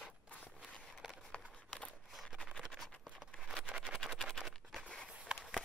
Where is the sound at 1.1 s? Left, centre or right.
Centre.